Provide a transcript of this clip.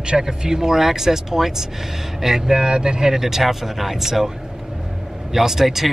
Check a few more access points and then head into town for the night. So y'all stay tuned.